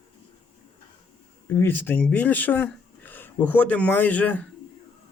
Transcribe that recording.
Відстань більша. Виходить майже.